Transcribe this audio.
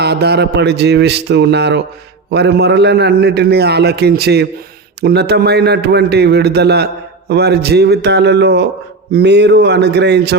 ఆధారపడి జీవిస్తూ ఉన్నారో వారి మొరలను అన్నిటినీ ఆలకించి ఉన్నతమైనటువంటి విడుదల వారి జీవితాలలో మీరు అనుగ్రహించ.